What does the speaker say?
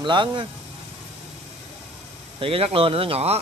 Lớn á, thì cái rắc lưa nó nhỏ.